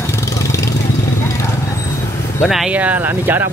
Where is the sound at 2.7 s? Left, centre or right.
Right.